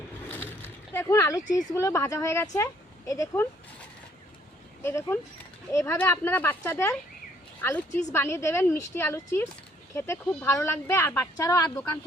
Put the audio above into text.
দেখুন আলুর চিপসগুলো ভাজা হয়ে গেছে। এই দেখুন, এই দেখুন, এইভাবে আপনারা বাচ্চাদের আলুর চিপস বানিয়ে দেবেন, মিষ্টি আলুর চিপস খেতে খুব ভালো লাগবে। আর বাচ্চারাও আর দোকান।